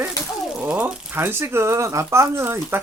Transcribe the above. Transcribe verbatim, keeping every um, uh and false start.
어, 간식은, 아, 빵은 이따.